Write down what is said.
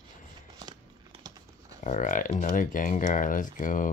Alright, another Gengar. Let's go.